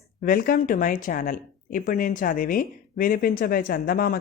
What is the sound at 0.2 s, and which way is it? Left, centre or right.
Speech, left.